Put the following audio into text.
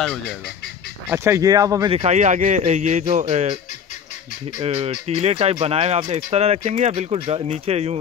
हो जाएगा। अच्छा, ये आप हमें दिखाइए आगे, ये जो टीले टाइप बनाए हुए आपने, इस तरह रखेंगे या बिल्कुल नीचे यूं?